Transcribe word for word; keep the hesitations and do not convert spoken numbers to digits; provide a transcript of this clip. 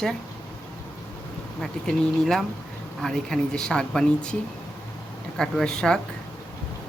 বাটিতে নিয়ে নিলাম। আর এখানে যে শাক বানিয়েছি, এটা কাটোয়ার শাক।